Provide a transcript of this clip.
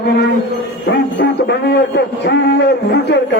বিদ্যুৎ মানে একটা চুরি আর লুটের।